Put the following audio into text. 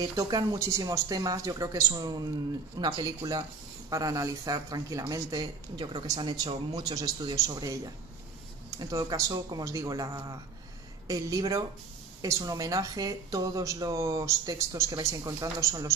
Tocan muchísimos temas, yo creo que es una película para analizar tranquilamente, yo creo que se han hecho muchos estudios sobre ella. En todo caso, como os digo, el libro es un homenaje, todos los textos que vais encontrando son los